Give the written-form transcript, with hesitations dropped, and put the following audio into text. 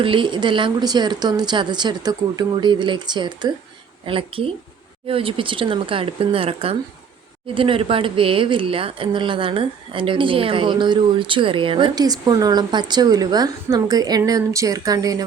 ഉള്ളി ഇതെല്ലാം കൂടി ചേർത്തൊന്ന് ചതച്ചെടുത്ത കൂട്ടും കൂടി ഇതിലേക്ക് ചേർത്ത് ഇളക്കി യോജിപ്പിച്ചിട്ട് നമുക്ക് അടുപ്പിൽ നിന്ന് ഇറക്കാം. ഇതിനൊരുപാട് വേവില്ല എന്നുള്ളതാണ് അതിന്റെ ഒരു ചെയ്യാൻ പോകുന്ന ഒരു ഒഴിച്ചു കറിയാണ്. 1 ടീസ്പൂണോളം പച്ച ഉലുവ നമുക്ക് എണ്ണയൊന്നും ചേർക്കാണ്ട് തന്നെ.